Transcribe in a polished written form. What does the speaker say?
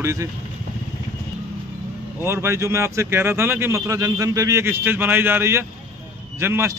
थोड़ी सी। और भाई जो मैं आपसे कह रहा था ना कि मथुरा जंक्शन पे भी एक स्टेज बनाई जा रही है जन्माष्टमी।